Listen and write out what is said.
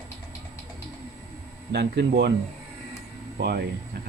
ดันขึ้นบน ปล่อยนะครับ